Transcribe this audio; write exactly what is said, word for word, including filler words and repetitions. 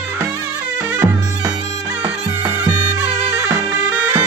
(no speech)